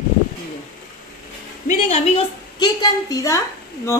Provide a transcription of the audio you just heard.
Miren. Miren, amigos, qué cantidad nos